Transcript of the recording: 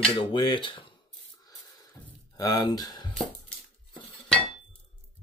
A bit of weight, and